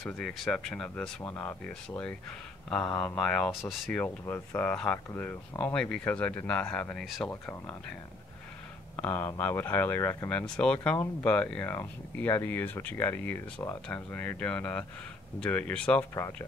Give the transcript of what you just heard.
With the exception of this one, obviously. I also sealed with hot glue, only because I did not have any silicone on hand. I would highly recommend silicone, but you know, you got to use what you got to use a lot of times when you're doing a do-it-yourself project.